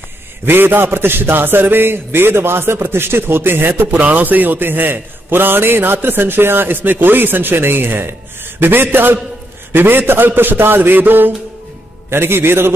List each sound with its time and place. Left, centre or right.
0.5 s a man's voice: right
3.9 s a man's voice: right
12.1 s a man's voice: right